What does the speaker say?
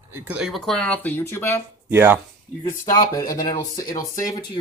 Are you recording off the YouTube app? Yeah. You can stop it, and then it'll save it to your.